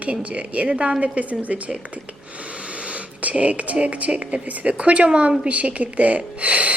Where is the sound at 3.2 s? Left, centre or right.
Right.